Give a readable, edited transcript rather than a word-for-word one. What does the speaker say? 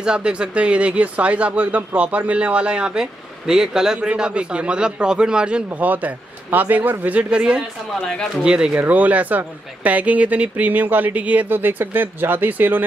आप देख सकते हैं, ये देखिए साइज आपको एकदम प्रॉपर मिलने वाला है यहाँ पे। देखिए कलर प्रिंट आप देखिए, मतलब प्रॉफिट मार्जिन बहुत है। आप एक बार विजिट करिए। ये देखिए रोल ऐसा पैकिंग इतनी प्रीमियम क्वालिटी की है, तो देख सकते हैं जाते ही सेल होने।